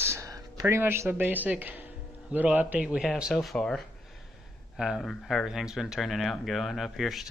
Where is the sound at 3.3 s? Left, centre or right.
Centre.